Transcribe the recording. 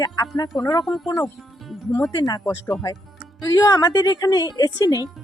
আপনার কোনো রকম কোনো ঘুমোতে না কষ্ট হয়। যদিও আমাদের এখানে এসি নেই।